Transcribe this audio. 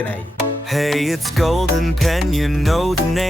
Hey, it's Golden Pen, you know the name.